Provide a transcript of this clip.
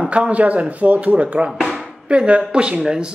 Unconscious and fall to the ground，变得不省人事。